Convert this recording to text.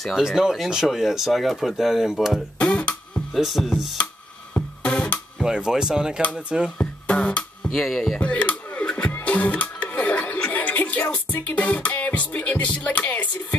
There's no intro yet, so I gotta put that in, but this is... You want your voice on it kinda too? Yeah. Hey yo, sicker than your average, spitting this shit like acid.